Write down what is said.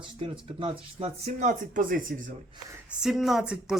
14, 15, 16, 17 позицій взяли. 17 позицій.